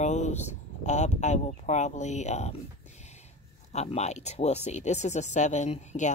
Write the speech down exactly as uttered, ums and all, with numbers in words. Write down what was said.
Grows up, I will probably, um, I might, we'll see. This is a seven gallon.